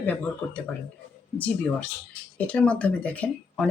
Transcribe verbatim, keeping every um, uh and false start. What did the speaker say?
ব্যবহার করতে পারেন। জি ভিউয়ার্স, এটার মাধ্যমে দেখেন অনেক।